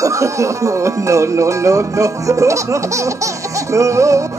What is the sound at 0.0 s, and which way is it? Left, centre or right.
Speech, right.